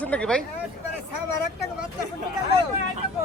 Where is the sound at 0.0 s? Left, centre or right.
Centre.